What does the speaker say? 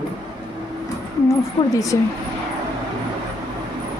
Of করে দিয়েছে।